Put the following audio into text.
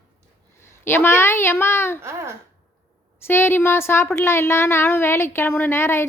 ஏம்மா ஏம்மா. ஆ. சரிம்மா, சாப்பிடலாம் எல்லாம். நானும் வேலைக்கு கிளம்பணும், நேரம் ஆயிடுச்சு.